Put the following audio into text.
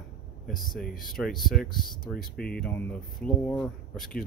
It's a straight six, 3-speed on the floor, or excuse